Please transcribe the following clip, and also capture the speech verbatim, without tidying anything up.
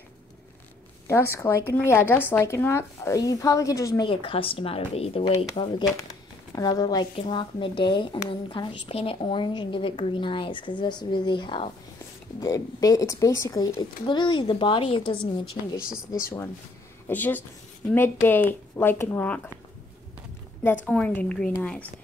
Dusk Lycanroc, yeah, Dusk Lycanroc. You probably could just make a custom out of it either way. You probably get another Lycanroc midday and then kind of just paint it orange and give it green eyes, because that's really how the, it's basically, it's literally the body, it doesn't even change. It's just this one. It's just midday Lycanroc that's orange and green eyes.